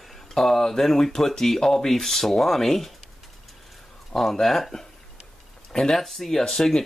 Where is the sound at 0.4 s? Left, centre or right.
Centre.